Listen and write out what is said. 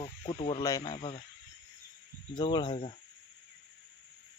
कुठवर line आहे बघा, जवळ आहे का?